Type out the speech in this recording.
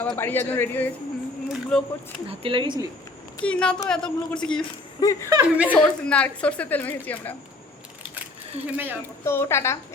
আবার বাড়ি যাওয়ার জন্য রেডি হয়ে গেছি। মুখ গ্লো করছে। ধাত্তি লাগিয়েছিলি? কি না তো, এতগুলো করছে কি? না, সর্ষের তেল মেখেছি আমরা। ঘেমে যাওয়ার। তো টাটা।